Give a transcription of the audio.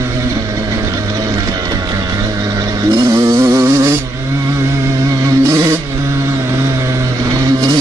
(no speech)